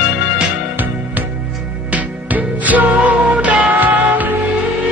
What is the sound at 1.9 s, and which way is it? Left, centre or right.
Music, right.